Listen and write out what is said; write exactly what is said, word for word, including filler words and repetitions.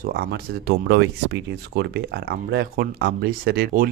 তো আমার সাথে তোমরাও এক্সপিরিয়েন্স করবে। আর আমরা এখন অমৃতসরের।